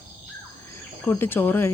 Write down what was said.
കൂട്ടി ചോറ്.